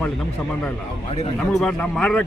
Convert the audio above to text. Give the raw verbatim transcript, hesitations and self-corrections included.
ಮಾಡಲಿ, ನಮ್ಗೆ ಸಂಬಂಧ ಇಲ್ಲ. ನಮಗೆ ಬೇಡ, ನಮ್ಮ ಮಾಡಿರೋ.